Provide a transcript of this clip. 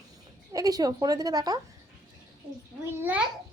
এ কিশো, ফোনের দিকে তাকা।